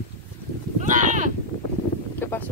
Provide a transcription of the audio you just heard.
¿Qué pasó?